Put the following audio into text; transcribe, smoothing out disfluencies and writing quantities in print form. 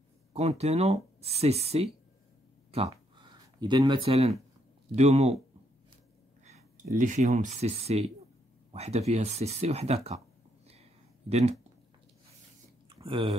Contenant CC K. إذا مثلا deux mots اللي فيهم CC، وحده فيها CC وحده K. إذا.